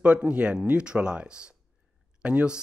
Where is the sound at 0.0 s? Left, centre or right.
Right.